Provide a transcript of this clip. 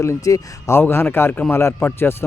నుంచి అవగాహన కార్యక్రమాలు ఏర్పాటు చేస్తున్నాం.